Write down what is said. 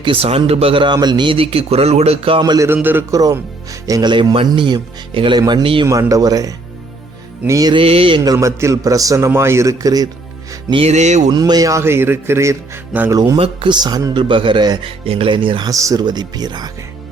சான்று பகராமல், நீதிக்கு குரல் கொடுக்காமல் இருந்திருக்கிறோம். எங்களை மன்னியும், எங்களை மன்னியும் ஆண்டவரே. நீரே எங்கள் மத்தியில் பிரசன்னமாய் இருக்கிறீர், நீரே உண்மையாக இருக்கிறீர். நாங்கள் உமக்கு சான்று பகர எங்களை நீர் ஆசீர்வதிப்பீராக.